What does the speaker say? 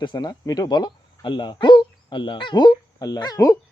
না। মিঠু বলো আল্লাহু আল্লাহু আল্লাহু।